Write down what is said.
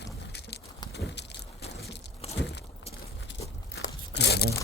Excusez-moi.